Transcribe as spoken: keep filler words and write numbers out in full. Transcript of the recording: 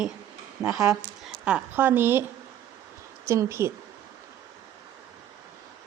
นะคะอ่ะข้อนี้ จึงผิด